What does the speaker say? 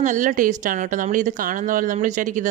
നല്ല ടേസ്റ്റാണ് കേട്ടോ. നമ്മളിത് കാണുന്ന പോലെ നമ്മൾ വിചാരിക്കും ഇത്.